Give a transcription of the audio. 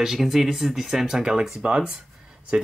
As you can see, this is the Samsung Galaxy Buds. So